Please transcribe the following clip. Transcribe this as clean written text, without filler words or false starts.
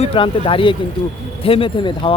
প্রান্তে দাঁড়িয়ে কিন্তু থেমে থেমে ধাওয়া।